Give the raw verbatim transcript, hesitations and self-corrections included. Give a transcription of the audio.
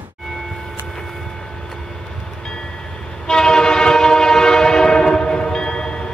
(no speech)